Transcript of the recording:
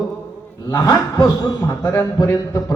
लहानपासून म्हाताऱ्यांपर्यंत.